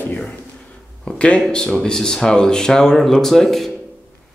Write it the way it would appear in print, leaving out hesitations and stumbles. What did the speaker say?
Here. Okay, so this is how the shower looks like.